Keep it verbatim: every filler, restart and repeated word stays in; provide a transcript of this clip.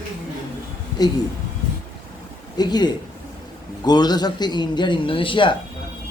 এ কি, এ কি রে, গরুদা শক্তি ইন্ডিয়ার ইন্দোনেশিয়া।